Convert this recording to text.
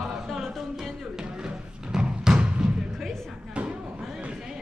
到了冬天就比较热。对，可以想象，因为我们以前也。